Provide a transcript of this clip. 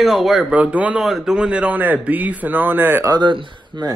Ain't gonna work, bro. Doing it on that beef and on that other, man.